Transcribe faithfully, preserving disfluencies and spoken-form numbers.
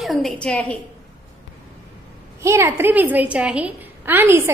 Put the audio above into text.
ठेवून द्यायचे आहे. हे रात्री भिजवायचे आहे आणि.